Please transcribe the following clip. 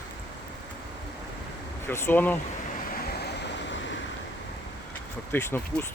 Херсону. Фактично пусто.